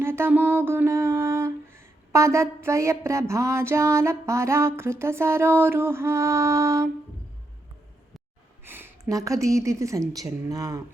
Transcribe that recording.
తమోగుణ పదద్వయ ప్రభాజాల పరాకృత సరోరుహ. నఖదీదితి సంచన్న.